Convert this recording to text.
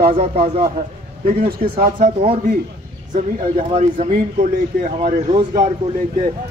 ताज़ा ताज़ा है, लेकिन उसके साथ साथ और भी हमारी ज़मीन को लेके, हमारे रोज़गार को लेके।